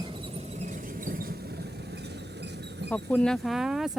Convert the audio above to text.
ขอบคุณนะคะ